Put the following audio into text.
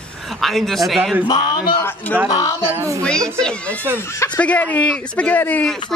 I'm just saying, Mama, Mama, Luigi. Listen. Spaghetti, spaghetti,